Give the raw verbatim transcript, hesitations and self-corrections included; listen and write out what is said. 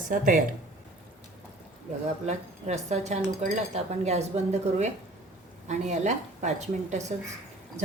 रस्सा तयार. बघा, आपला रस्सा छान उकडला. आता आपण गॅस बंद करूया आणि याला पाच मिनटं असंच.